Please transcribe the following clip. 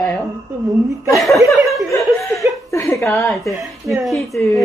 또 뭡니까? 저희가 이제 유퀴즈.